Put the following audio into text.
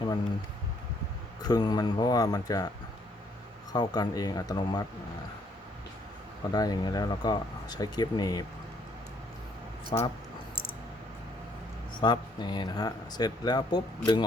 มัน คลึงมันเพราะว่ามันจะ เข้ากันเองอัตโนมัติ พอได้อย่างนี้แล้วเราก็ใช้เกียบหนีบ ฟับ ฟับนี่นะฮะเสร็จแล้วปุ๊บดึง